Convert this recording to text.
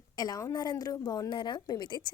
ఎలా ఉన్నారు అందరూ? బాగున్నారా? మేమైతే.